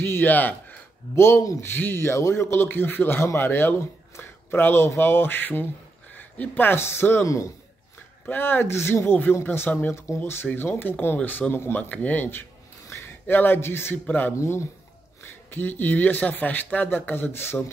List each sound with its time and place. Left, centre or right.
0.0 s speech: left
1.1 s a man's voice: left
1.7 s a man's voice: left
8.3 s a man's voice: left
9.9 s a man's voice: left
14.4 s a man's voice: left
15.5 s speech: left